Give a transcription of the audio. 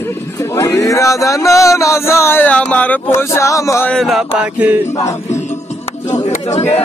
উইরা যেন না যায় আমার পোষা ময়না পাখি। চোখে চোখে।